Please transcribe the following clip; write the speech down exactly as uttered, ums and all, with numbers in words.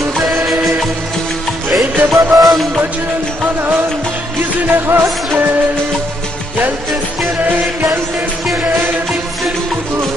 Evde baban, bacın, anan yüzüne hasret. Gel tezkere, gel tezkere, bitsin bu.